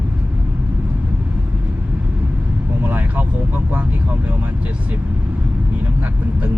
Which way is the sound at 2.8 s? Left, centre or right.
Right.